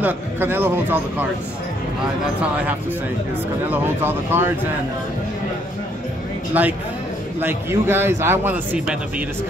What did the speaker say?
Look, Canelo holds all the cards. That's all I have to say. Is Canelo holds all the cards, and like you guys, I want to see Benavidez.